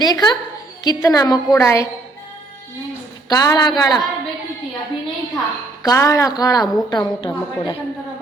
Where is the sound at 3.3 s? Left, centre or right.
Centre.